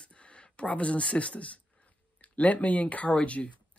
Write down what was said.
Brothers and sisters, let me encourage you.